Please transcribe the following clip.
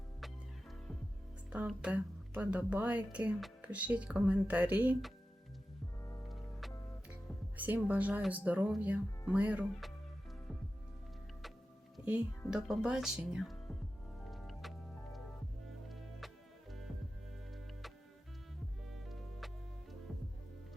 Ставте вподобайки, пишіть коментарі. Всім бажаю здоров'я, миру і до побачення!